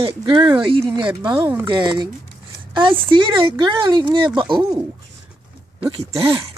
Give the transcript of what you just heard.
That girl eating that bone, Daddy. I see that girl eating that bone. Oh, look at that.